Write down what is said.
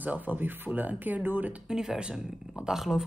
Zelf wel weer voelen een keer door het universum. Want daar geloof ik.